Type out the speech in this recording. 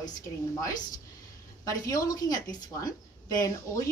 Getting the most. But if you're looking at this one, then all you